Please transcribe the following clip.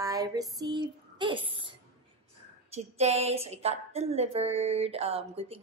I received this today, so it got delivered. Good thing.